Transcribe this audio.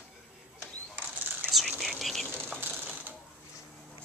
That's right there, dig it.